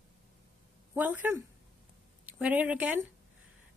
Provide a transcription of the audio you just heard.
Welcome. We're here again.